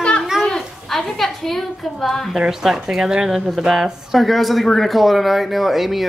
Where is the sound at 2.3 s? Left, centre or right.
Centre.